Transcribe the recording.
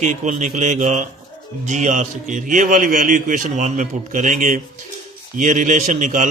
Equal निकलेगा जी are square. ये वाली वैल्यू इक्वेशन 1 में पुट करेंगे, ये रिलेशन निकाला।